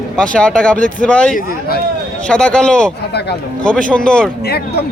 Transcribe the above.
পাশে আটটা গাভি দেখতেছি ভাই, সাদা কালো, সাদা কালো, খুবই সুন্দর, একদম।